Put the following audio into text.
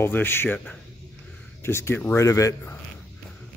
All this shit. Just get rid of it.